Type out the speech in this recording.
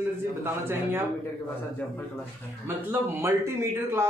जी बताना चाहेंगे आप? मीटर के पास जंपर क्लास मतलब मल्टीमीटर क्लास।